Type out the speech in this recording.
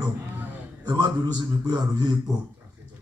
Ẹ má bínú sí mi pé àròyé pọ̀.